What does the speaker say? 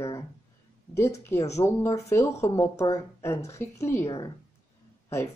Dit keer zonder veel gemopper en geklier. Hij